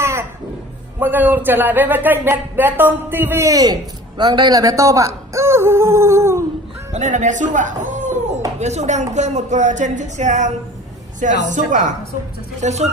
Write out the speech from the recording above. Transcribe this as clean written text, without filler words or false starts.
Mọi người cùng trở lại với kênh bé Tôm TV. Vâng, đây là bé Tôm ạ. Còn đây là bé Súp ạ. Bé Súp đang cưỡi một trên chiếc xe xúc à? Xe xúc.